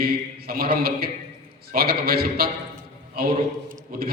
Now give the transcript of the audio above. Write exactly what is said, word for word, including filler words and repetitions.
ಈ ಸಮಾರಂಭಕ್ಕೆ ಸ್ವಾಗತ ಬಯಸುತ್ತಾ ಅವರು ಉದ್ಘಾಟನೆ.